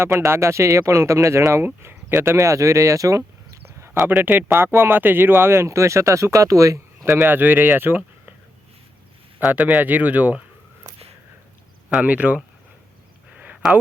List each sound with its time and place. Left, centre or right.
0.0 s speech: right
4.0 s speech: right
9.4 s speech: centre
11.9 s speech: centre
13.3 s a sound: centre